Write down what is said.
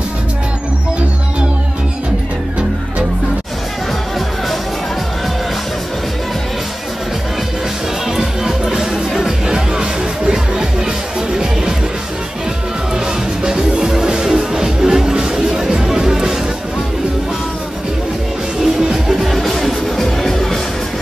Grab a hold on you.